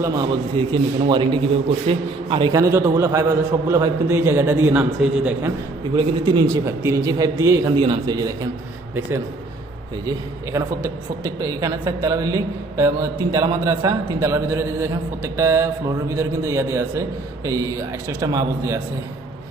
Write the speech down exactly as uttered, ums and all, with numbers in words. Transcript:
মা বলছে দেখেন এখানে ওয়ারিংটা কীভাবে করছে। আর এখানে যতগুলো পাইপ আছে সবগুলো পাইপ কিন্তু এই জায়গাটা দিয়ে নামছে। এই যে দেখেন, এগুলো কিন্তু তিন ইঞ্চি পাইপ, তিন ইঞ্চি পাইপ দিয়ে এখান দিয়ে নামছে। এই যে দেখেন, দেখছেন, এই যে এখানে প্রত্যেক প্রত্যেকটা এখানে চারতলা বিল্ডিং, তিনতলা মাদ্রাসা, তিনতলার ভিতরে দেখেন প্রত্যেকটা ফ্লোরের ভিতরে কিন্তু ইয়া দিয়ে আছে, এই এক্সট্রা এক্সট্রা মাহবুজ দিয়ে আছে।